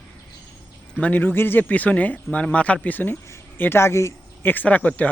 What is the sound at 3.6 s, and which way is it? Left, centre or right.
Speech, left.